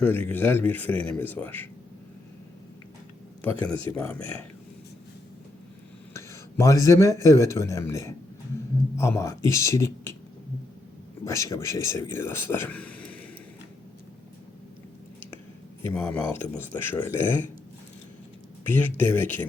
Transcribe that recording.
Şöyle güzel bir frenimiz var. Bakınız imameye. Malzeme evet önemli. Ama işçilik başka bir şey sevgili dostlarım. İmame altımızda şöyle bir deve kemiği.